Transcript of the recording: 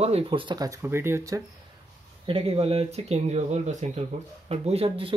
এই ফোর্সটা কাজ করবে। এটি হচ্ছে, এটাকেই বলা হচ্ছে কেন্দ্রীয় বল বা সেন্ট্রাল ফোর্স। আর বহিঃসাদৃশ্য।